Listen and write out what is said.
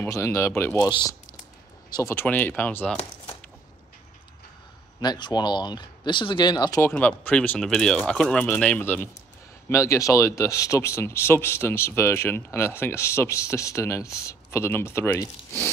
Wasn't in there, but it was. Sold for £28 that. Next one along. This is the game I was talking about previously in the video. I couldn't remember the name of them. Metal Gear Solid, the Substance version, and I think it's Subsistence for the number 3.